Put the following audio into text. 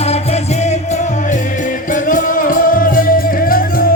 સીતા એકલો.